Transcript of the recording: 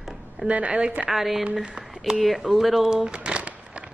And then I like to add in a little